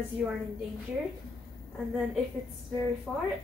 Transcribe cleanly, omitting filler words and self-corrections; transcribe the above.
You are in danger. And then if it's very far,